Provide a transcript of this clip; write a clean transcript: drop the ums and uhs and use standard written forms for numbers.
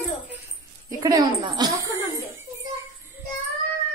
ఇక్కడే ఉన్నా.